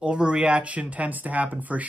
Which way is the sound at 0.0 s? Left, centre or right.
Right.